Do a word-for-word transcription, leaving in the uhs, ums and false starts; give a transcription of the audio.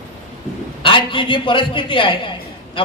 आजची जी परिस्थिती आहे.